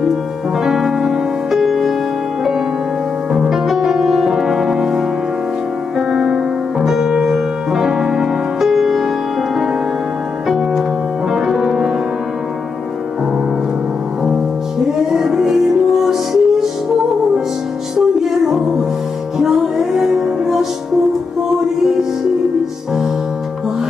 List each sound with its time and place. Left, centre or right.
0.7 s music: centre
3.3 s music: centre
11.3 s music: centre
14.9 s music: centre
17.9 s music: centre